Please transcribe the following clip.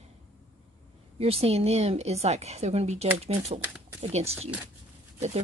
You're seeing them is like they're going to be judgmental against you. That they're